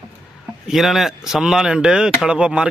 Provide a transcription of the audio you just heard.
ఈయననే సంధాని అంటే కడప మార్కెట్.